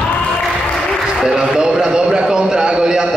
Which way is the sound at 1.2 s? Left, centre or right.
Centre.